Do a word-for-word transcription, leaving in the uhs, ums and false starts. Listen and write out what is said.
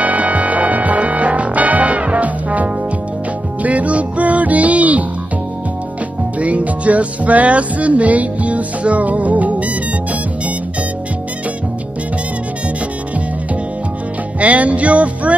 Little birdie, things just fascinate you so. And your friend.